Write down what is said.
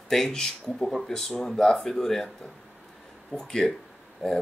Tem desculpa para a pessoa andar fedorenta. Por quê?